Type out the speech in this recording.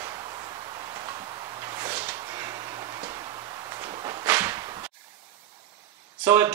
So I've